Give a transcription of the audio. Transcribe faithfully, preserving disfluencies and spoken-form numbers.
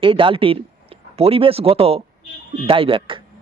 এই ডালটির পরিবেশগত ডাইব্যাক।